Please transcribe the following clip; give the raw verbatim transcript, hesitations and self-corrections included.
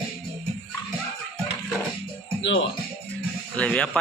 જો. એટલે વેપાર.